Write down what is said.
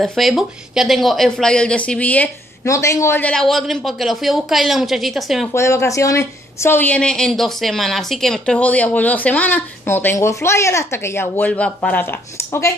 De Facebook. Ya tengo el flyer de CVS. No tengo el de la Walgreens porque lo fui a buscar y la muchachita se me fue de vacaciones. Eso viene en 2 semanas. Así que me estoy jodida por 2 semanas. No tengo el flyer hasta que ya vuelva para atrás. ¿Ok?